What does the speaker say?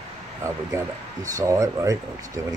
We got it. You saw it, right? Let's do it.